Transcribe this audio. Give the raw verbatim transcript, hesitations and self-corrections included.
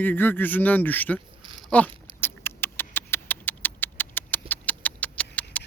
Gökyüzünden düştü. Ah.